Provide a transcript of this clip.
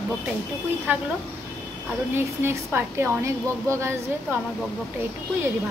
বকবকটা এইটুকুই থাকলো। আরও নেক্সট নেক্সট পার্টে অনেক বকবক আসবে। তো আমার বকবকটা এইটুকুই। যদি